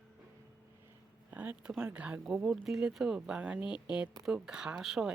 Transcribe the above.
আর তোমার গোবর দিলে তো বাগানে এত ঘাস হয়।